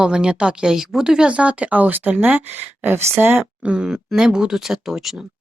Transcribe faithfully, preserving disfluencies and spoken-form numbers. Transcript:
Так, я їх буду в'язати, а остальне все не буду, це точно.